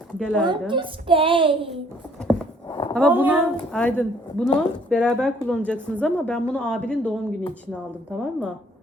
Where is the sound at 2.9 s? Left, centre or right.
Centre.